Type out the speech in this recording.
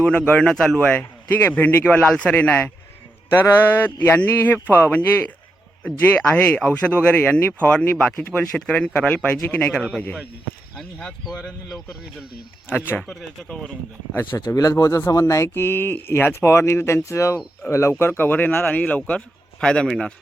गळणं चालू आहे, ठीक आहे, भेंडी किंवा लालसर येणं आहे, तर यांनी हे म्हणजे जे आहे औषध वगैरे यांनी फवारणी बाकीची पण शेतकऱ्यांनी करायला पाहिजे की नाही करायला पाहिजे? आणि ह्याच फवाऱ्यांनी लवकर रिझल्ट येईल आणि लवकर त्याचं कव्हर होऊन जाईल. अच्छा, विलास भाऊचं असं म्हणणं आहे की ह्याच फवारणीने त्यांचं लवकर कव्हर येणार आणि लवकर फायदा मिळणार.